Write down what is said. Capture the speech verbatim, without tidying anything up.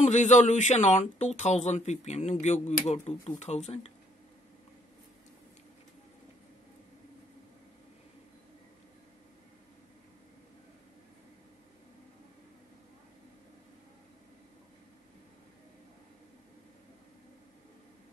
Resolution on two thousand P P M. Now we go to two thousand.